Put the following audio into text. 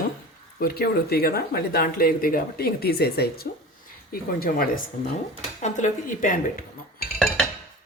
ఊరికే ఉడుకుతాయి కదా, మళ్ళీ దాంట్లో ఎగుతాయి కాబట్టి ఇంక తీసేసేయచ్చు. ఈ కొంచెం వాడేసుకుందాము. అంతలోకి ఈ ప్యాన్ పెట్టుకుందాం.